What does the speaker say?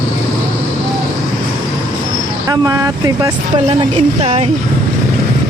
Salamat, may bus pala nag-intay.